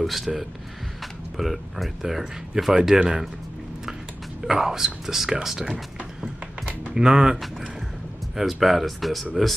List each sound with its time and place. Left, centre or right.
0.0 s speech: centre
4.4 s speech: centre
6.6 s typing: right
7.0 s speech: centre
8.4 s speech: centre